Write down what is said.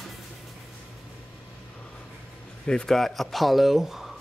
They've got Apollo.